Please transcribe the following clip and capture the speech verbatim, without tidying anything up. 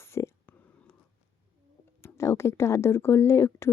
তা ওকে একটু আদর করলে একটু।